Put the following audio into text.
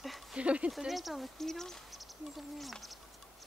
とりあえず黄色ね。